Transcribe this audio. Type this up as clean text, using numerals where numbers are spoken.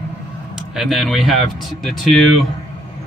And then we have the two